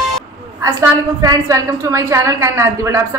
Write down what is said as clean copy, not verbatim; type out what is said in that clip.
अस्सलाम वालेकुम friends, welcome to my channel Kainat the world. आप सब।